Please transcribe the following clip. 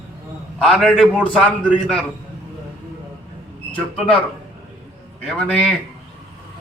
Already 3 సార్లు తిరిగినారు, చెప్తున్నారు ఏమని?